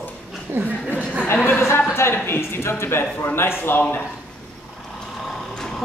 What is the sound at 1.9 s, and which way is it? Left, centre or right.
Speech, left.